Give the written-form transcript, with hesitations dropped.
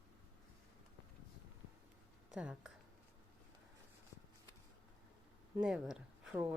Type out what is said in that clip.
Так. Never.